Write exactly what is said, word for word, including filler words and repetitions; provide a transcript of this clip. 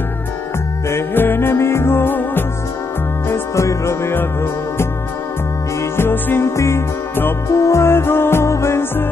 De enemigos estoy rodeado y yo sin ti no puedo vencer.